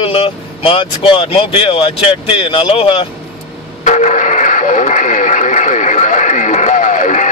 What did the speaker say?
Mod Squad Mobile, I checked in. Aloha. Okay, click, click, and I see you. Bye.